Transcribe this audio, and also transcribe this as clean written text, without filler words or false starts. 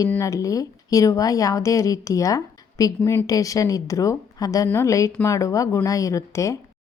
ಸ್ಕಿನ್ನಲ್ಲಿ ಇರುವ ಯಾವುದೇ ರೀತಿಯ ಪಿಗ್ಮೆಂಟೇಷನ್ ಇದ್ದರೂ ಅದನ್ನು ಲೈಟ್ ಮಾಡುವ ಗುಣ ಇರುತ್ತೆ.